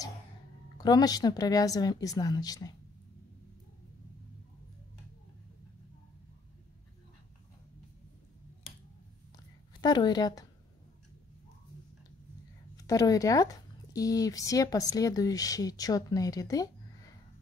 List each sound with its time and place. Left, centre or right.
0.7 s speech: centre
9.8 s speech: centre
12.7 s speech: centre